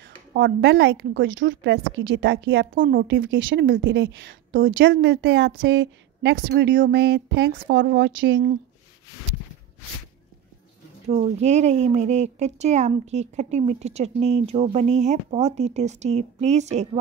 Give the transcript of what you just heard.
और bell icon को ज़रूर प्रेस कीजिए ताकि आपको नोटिफिकेशन मिलती रहे। तो जल्द मिलते हैं आपसे नेक्स्ट वीडियो में। Thanks for watching. तो ये रही मेरे कच्चे आम की खट्टी मीठी चटनी जो बनी है बहुत ही टेस्टी। प्लीज़ एक बार।